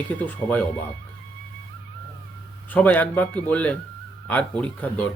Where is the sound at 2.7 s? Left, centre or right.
Centre.